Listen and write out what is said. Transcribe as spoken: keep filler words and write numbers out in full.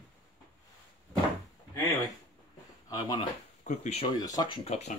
Anyway, I want to quickly show you the suction cups I'm